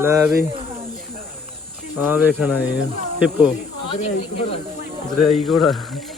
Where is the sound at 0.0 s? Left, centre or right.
Centre.